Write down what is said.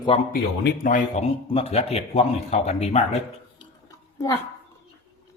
ความเปรี้ยวนิดหน่อยของมะเขือเทศพวงนี่เข้ากันดีมากเลย ว้า